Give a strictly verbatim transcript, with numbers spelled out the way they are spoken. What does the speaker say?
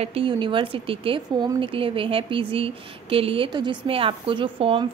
University के form निकले हुए हैं पीजी के लिए, तो जिसमें आपको जो फॉर्म।